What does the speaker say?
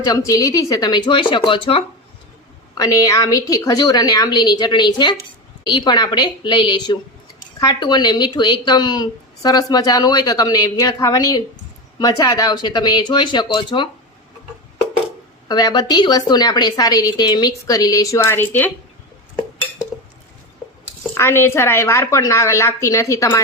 ચમચી લીધી છે, તમે જોઈ શકો છો. અને આ મીઠી ખજૂર અને આંબલીની ચટણી છે, એ પણ આપણે લઈ લઈશું. ખાટું અને મીઠું એકદમ સરસ મજાનું હોય તો તમને ભેળ ખાવાની મજા જ આવશે, તમે જોઈ શકો છો. હવે આ બધી જ વસ્તુને આપણે સારી રીતે મિક્સ કરી લઈશું આ રીતે. આને જરાય વાર પણ ના લાગતી નથી તમારે.